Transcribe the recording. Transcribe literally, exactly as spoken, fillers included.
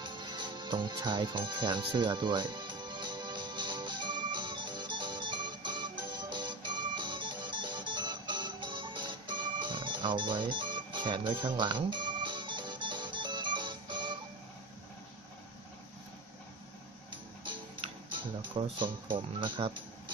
ตรงชายของแขนเสื้อด้วย เอาไว้แขนไว้ข้างหลัง แล้วก็ทรงผมนะครับ